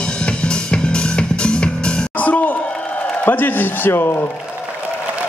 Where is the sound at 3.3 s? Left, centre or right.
Left.